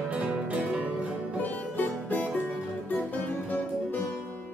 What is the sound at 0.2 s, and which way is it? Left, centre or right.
Music, right.